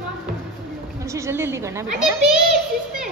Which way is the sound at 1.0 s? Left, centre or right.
Centre.